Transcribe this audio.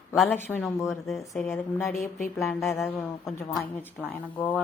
வரலட்சுமி நோன்பு வருது. சரி, அதுக்கு முன்னாடியே ப்ரீ பிளான்டாக ஏதாவது கொஞ்சம் வாங்கி வச்சுக்கலாம். ஏன்னா கோவா.